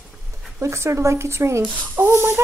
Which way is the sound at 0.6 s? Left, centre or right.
Right.